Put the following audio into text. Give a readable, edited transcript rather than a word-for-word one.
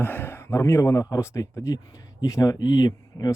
норміровано рости. Тоді їхня і